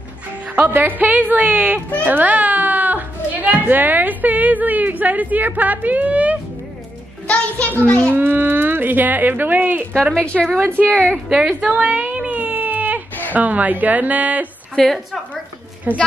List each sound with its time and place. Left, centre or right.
0.7 s a woman's voice: right
7.2 s a child's voice: left
8.1 s speech: right
10.3 s a woman's voice: centre
10.6 s speech: right
10.9 s a woman's voice: left
11.2 s baby cry: centre; by 13.0 s right
13.3 s speech: right
14.8 s a woman's voice: centre
15.9 s speech: right